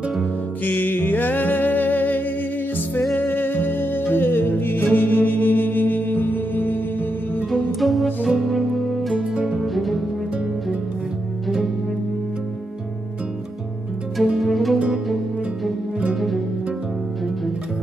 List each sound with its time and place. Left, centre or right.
0.7 s music: left
7.5 s music: centre
9.3 s music: centre
9.6 s music: centre
11.4 s music: centre
14.1 s music: centre